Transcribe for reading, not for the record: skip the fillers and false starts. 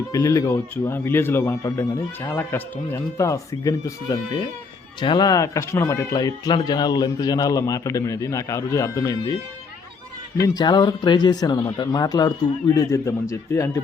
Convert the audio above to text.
పెళ్ళిళ్ళు కావచ్చు, విలేజ్లో మాట్లాడడం కానీ చాలా కష్టం. ఎంత సిగ్గు అనిపిస్తుంది అంటే చాలా కష్టం అనమాట. ఇట్లాంటి జనాల్లో, ఎంత జనాల్లో మాట్లాడడం అనేది నాకు ఆ రోజే అర్థమైంది. నేను చాలా వరకు ట్రై చేశాను అనమాట మాట్లాడుతూ వీడియో తీద్దామని చెప్పి. అంటే.